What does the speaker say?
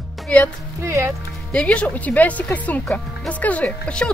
Привет. Привет. Я вижу, у тебя есть экосумка. Расскажи, почему